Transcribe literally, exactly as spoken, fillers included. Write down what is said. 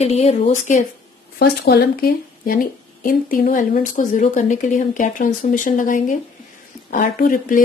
के लिए रोज के फर्स्ट कॉलम के, यानी इन तीनों एलिमेंट्स को जीरो करने के लिए हम क्या ट्रांसफॉर्मेशन लगाएंगे? R two replace.